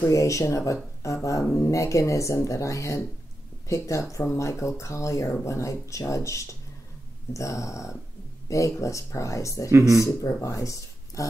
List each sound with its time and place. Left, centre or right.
0.1 s speech: left
9.7 s speech: right
10.0 s speech: left